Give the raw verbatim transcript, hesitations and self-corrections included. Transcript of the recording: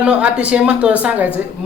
अतिशय महत्त्वाचं सांगायचं.